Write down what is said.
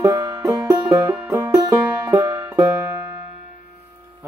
(no speech)